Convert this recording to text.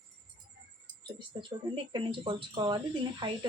చూపిస్తా చూడండి. ఇక్కడ నుంచి కొలుచుకోవాలి. దీని హైట్.